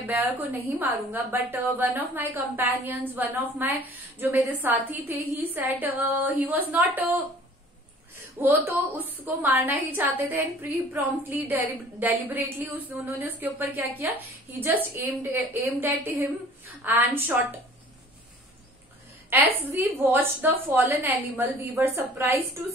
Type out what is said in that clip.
Bear को नहीं मारूंगा, but one of my companions, one of my जो मेरे साथी थे, he said he was not, वो तो उसको मारना ही चाहते थे and pre promptly deliberately उन्होंने उसके ऊपर क्या किया, he just aimed at him and shot. As we watched the fallen animal, we were surprised to